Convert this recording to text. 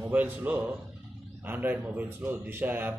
మొబైల్స్లో, Android మొబైల్స్లో Disha app.